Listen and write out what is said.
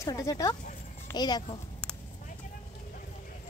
ছোট ছোট, এই দেখো।